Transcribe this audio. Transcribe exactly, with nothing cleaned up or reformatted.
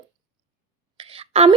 আমি।